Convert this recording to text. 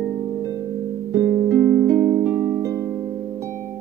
(no speech)